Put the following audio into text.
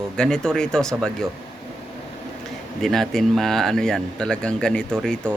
Ganito rito sa Baguio. Hindi natin maano yan, talagang ganito rito.